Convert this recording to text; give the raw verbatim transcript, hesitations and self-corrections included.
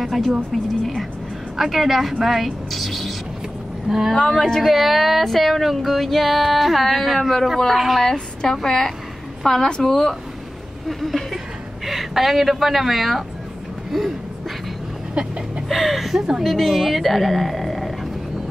Kak Jovi jadinya ya. Oke dah, bye. Lama juga ya saya menunggunya. Hai, yang baru pulang les, capek. Panas, Bu. Ayang di depan ya, Mel. Didi, dadah, dadah, dadah.